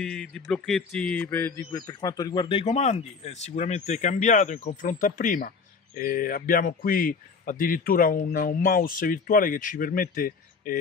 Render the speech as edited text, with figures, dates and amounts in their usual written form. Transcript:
Di blocchetti per quanto riguarda i comandi è sicuramente cambiato in confronto a prima. Abbiamo qui addirittura un mouse virtuale che ci permette